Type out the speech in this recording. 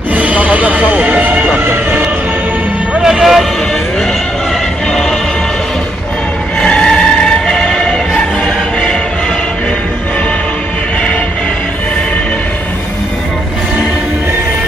Sağ ol.